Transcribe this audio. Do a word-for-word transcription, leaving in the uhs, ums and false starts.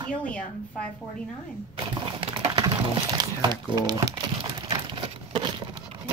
Helium, five forty-nine. Tackle.